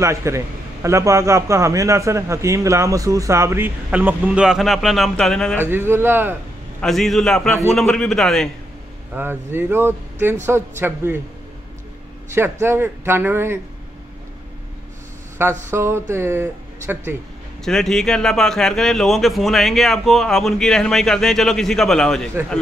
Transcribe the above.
इलाज करें। अल्लाह पाक आपका हामी नासर। हकीम गुलाम मसूद साबरी अल मखदूम दवाखाना। अपना नाम बता देना ज़रा। अजीज़ुल्लाह। अजीज़ुल्लाह। अपना फ़ोन नंबर भी बता दें। 0326 76 98 736। चलिए ठीक है, अल्लाह पाक खैर करे। लोगों के फ़ोन आएंगे आपको, आप उनकी रहनुमाई कर दें, चलो किसी का भला हो जाए।